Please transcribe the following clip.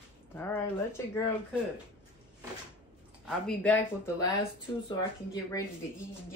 All right, let your girl cook. I'll be back with the last two so I can get ready to eat.